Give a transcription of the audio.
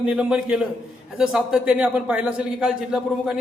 निलंबन केलं. याचं सातत्याने आपण पाहिलं असेल की काल जिल्हा प्रमुखांनी.